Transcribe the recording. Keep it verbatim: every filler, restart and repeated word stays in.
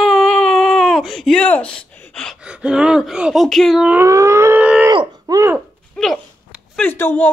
Yes. Okay. Face the wall.